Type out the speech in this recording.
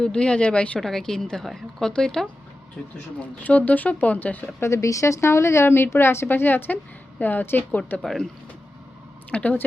2200 টাকায় কিনতে হয়। কত এটা? 1450। 1450। আপনাদের বিশ্বাস না হলে যারা মিরপুরের আশেপাশে আছেন চেক করতে পারেন। এটা হচ্ছে।